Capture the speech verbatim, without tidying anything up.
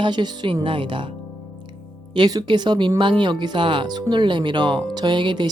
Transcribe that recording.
하실 수 있나이다. 예수께서 민망히 여기사 손을 내밀어 저에게.